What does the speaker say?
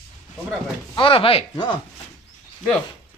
ભમરાભાઈ. આવરા ભાઈ. હા. બે.